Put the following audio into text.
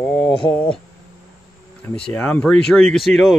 Oh, let me see. I'm pretty sure you can see those.